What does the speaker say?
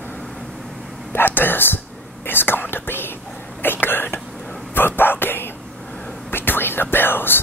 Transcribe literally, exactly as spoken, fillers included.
That this is going to be a good football game between the Bills.